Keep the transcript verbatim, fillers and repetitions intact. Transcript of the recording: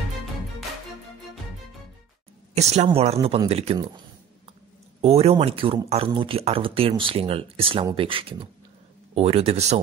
ഇസ്ലാം വളർന്നു പന്തലിക്കുന്നു. ഓരോ മണിക്കൂറും അറുന്നൂറ്റി അറുപത്തിയേഴ് മുസ്ലിങ്ങൾ ഇസ്ലാം ഉപേക്ഷിക്കുന്നു. ഓരോ ദിവസവും.